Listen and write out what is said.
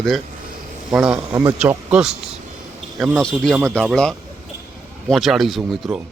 દે, પણ અમે ચોક્કસ એમના સુધી અમે ધાબળા પહોંચાડીશું મિત્રો.